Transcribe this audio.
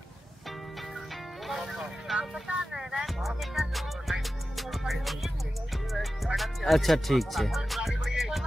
अच्छा ठीक छै।